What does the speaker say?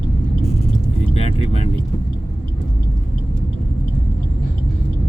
ఇది బ్యాటరీ బండి.